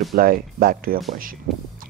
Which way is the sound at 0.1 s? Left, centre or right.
Right.